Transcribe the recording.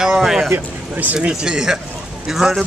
How are you? Nice to meet you. You've heard of